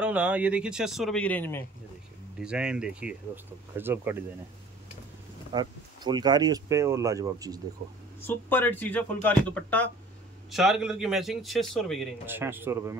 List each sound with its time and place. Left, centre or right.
0.0 s a man's voice: centre
2.4 s a man's voice: centre
5.5 s speech: centre
8.2 s a man's voice: centre